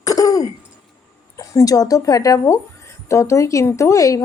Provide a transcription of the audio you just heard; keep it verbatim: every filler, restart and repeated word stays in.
যত ফেটাবো ততই কিন্তু এই।